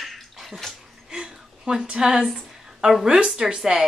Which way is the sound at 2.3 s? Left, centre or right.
Centre.